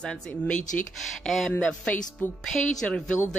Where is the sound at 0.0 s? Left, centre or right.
Centre.